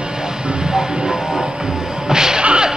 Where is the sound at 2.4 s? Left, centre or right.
Right.